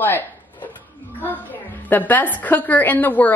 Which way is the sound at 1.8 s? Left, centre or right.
Left.